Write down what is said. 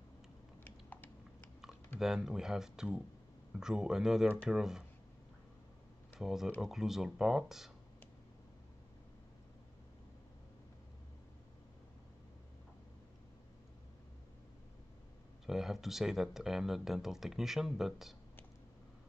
Then we have to draw another curve for the occlusal part. So I have to say that I am not dental technician, but